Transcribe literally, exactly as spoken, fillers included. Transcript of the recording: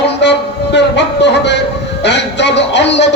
ফাউন্ডারদের মধ্য হতে একজন অন্যতম।